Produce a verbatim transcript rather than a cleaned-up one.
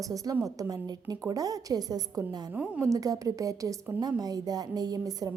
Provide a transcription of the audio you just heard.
ప్రాసెస్లో మొత్తం అన్నిటిని కూడా చేసేసుకున్నాను. ముందుగా ప్రిపేర్ చేసుకున్న మైదా నెయ్యి మిశ్రమం.